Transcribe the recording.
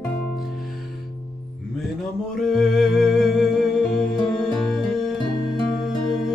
Me enamoré.